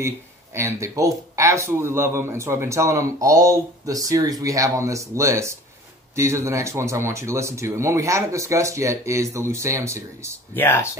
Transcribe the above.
And they both absolutely love them. And so I've been telling them all the series we have on this list. These are the next ones I want you to listen to. And one we haven't discussed yet is the Lusam series. Yes.